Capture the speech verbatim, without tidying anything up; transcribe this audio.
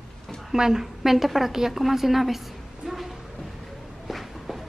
Bueno, vente para que ya comas de una vez.